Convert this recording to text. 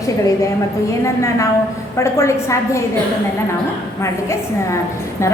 ಅಪೇಕ್ಷೆಗಳಿದೆ ಮತ್ತು ಏನನ್ನು ನಾವು ಪಡ್ಕೊಳ್ಳಿಕ್ಕೆ ಸಾಧ್ಯ ಇದೆ, ಅದನ್ನೆಲ್ಲ ನಾವು ಮಾಡಲಿಕ್ಕೆ.